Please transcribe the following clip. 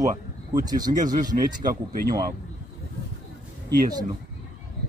Kuti zvinge zviri zvinoitika kuupenyu hwako iye zvino.